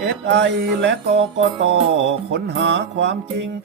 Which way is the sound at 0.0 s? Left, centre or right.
Right.